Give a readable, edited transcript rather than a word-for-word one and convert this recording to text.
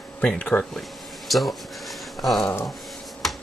Painted correctly. So,